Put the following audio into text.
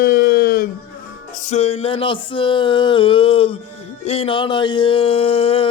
Söyle nasıl inanayım?